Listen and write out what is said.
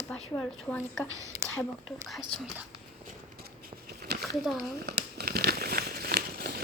마시멜로 좋아하니까 잘 먹도록 하겠습니다. 그 다음.